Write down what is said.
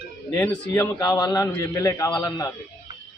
నేను సీఎం కావాలన్నా నువ్వు ఎమ్మెల్యే కావాలన్నారు.